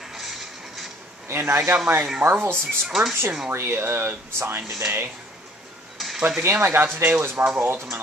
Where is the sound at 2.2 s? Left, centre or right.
Centre.